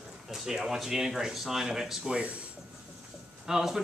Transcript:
Let's see, I want you to integrate sine of x squared. Oh, let's put